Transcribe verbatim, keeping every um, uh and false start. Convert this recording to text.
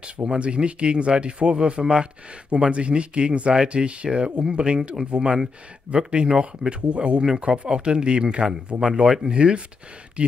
Wo man sich nicht gegenseitig Vorwürfe macht, wo man sich nicht gegenseitig äh, umbringt und wo man wirklich noch mit hoch erhobenem Kopf auch drin leben kann, wo man Leuten hilft, die